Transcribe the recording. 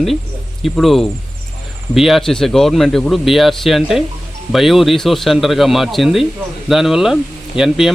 ఇప్పుడు BRC government ఇప్పుడు BRC అంటే బయో రీసోర్స్ సెంటర్గా మార్చింది. దానివల్ల ఎన్పిఎం.